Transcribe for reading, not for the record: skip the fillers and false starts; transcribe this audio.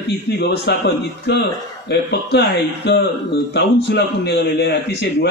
की इथली व्यवस्थापन इतकं पक्कं आहे, इतकं ताऊन सुलाखून निघालेलं आहे, अतिशय डोळ्या.